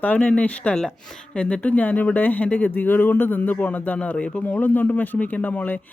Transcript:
ഭർത്താവിന് എന്നെ ഇഷ്ടമല്ല. എന്നിട്ടും ഞാനിവിടെ എന്റെ ഗതികേട് കൊണ്ട് നിന്ന് പോണതാണ് അറിയാം. അപ്പോൾ മോളൊന്നുകൊണ്ടും വിഷമിക്കേണ്ട മോളെ.